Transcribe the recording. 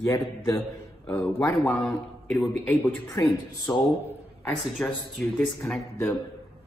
Yet the white one, it will be able to print. So I suggest you disconnect the